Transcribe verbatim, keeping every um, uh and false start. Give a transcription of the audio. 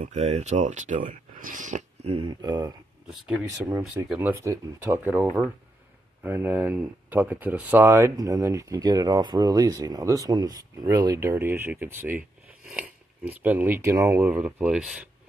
Okay, that's all it's doing. And, uh, just give you some room so you can lift it and tuck it over, and then tuck it to the side, and then you can get it off real easy. Now this one's really dirty, as you can see. It's been leaking all over the place.